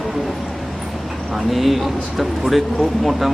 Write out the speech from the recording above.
आणि इथं पुढे खूप मोठा.